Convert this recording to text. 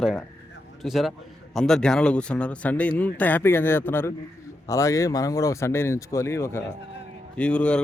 ఆయన చూసారా, అందరు ధ్యానంలో కూర్చున్నారు. సండే ఇంత హ్యాపీగా ఎంజాయ్ చేస్తున్నారు. అలాగే మనం కూడా ఒక సండే ఎంచుకోవాలి. ఒక ఈ గురుగారు.